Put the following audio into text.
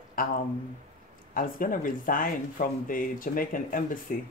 I was going to resign from the Jamaican embassy.